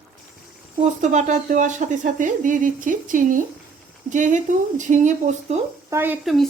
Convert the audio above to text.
পোস্ত বাটা দেওয়ার সাথে সাথে দিয়ে দিচ্ছি চিনি। যেহেতু ঝিঙে পোস্ত তাই একটু।